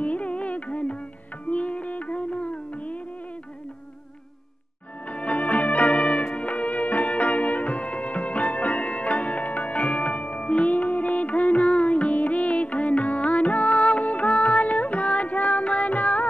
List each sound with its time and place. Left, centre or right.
0.0 s music: left
5.1 s music: left